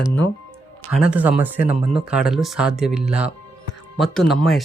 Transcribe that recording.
ಹಣದ ಸಮಸ್ಯೆ ನಮ್ಮನ್ನು ಕಾಡಲು ಸಾಧ್ಯವಿಲ್ಲ ಮತ್ತು ನಮ್ಮ.